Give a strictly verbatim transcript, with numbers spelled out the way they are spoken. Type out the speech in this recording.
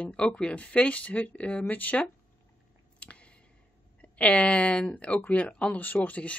Ook weer een feestmutsje. En ook weer andere soorten.